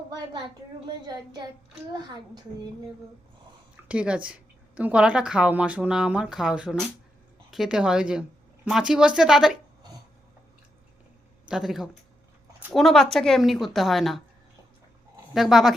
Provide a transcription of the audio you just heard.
আবার বাথরুমে যাচ্ছি, হাত ধুয়ে নেব। ঠিক আছে, তুমি কলাটা খাও মা, সোনা আমার, খাও সোনা, খেতে হয় যে মাছি বসছে, তাড়াতাড়ি তাড়াতাড়ি খাও। কোনো বাচ্চাকে এমনি করতে হয় না। দেখ বাবা।